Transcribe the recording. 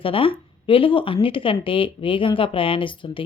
కదా. వెలుగు అన్నిటికంటే వేగంగా ప్రయాణిస్తుంది.